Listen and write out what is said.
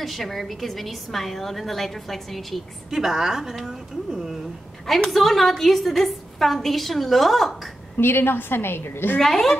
Shimmer because when you smile, then the light reflects on your cheeks. Diba? Parang, I'm so not used to this foundation look. Hindi rin ako sanay, girl. Right?